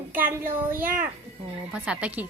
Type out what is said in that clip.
กันเลยอะ โอ้ภาษาตะกิด